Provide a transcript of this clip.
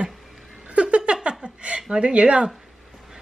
Ngồi tướng dữ không?